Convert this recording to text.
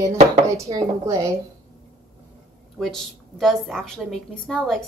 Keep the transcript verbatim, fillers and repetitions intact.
By Thierry Mugler, which does actually make me smell like